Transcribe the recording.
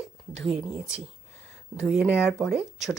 ধুয়ে নিয়েছি। ধুয়ে নেওয়ার পরে ছোট